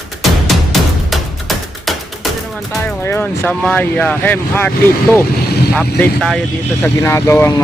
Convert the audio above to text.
Dito naman tayo ngayon sa may MRT2. Update tayo dito sa ginagawang